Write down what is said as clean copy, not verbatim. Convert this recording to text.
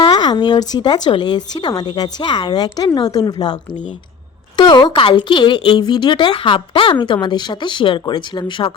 আমি অর্চিতা চলে এসেছি তোমাদের কাছে আরও একটা নতুন ভ্লগ নিয়ে। তো কালকের এই ভিডিওটার হাফটা আমি তোমাদের সাথে শেয়ার করেছিলাম।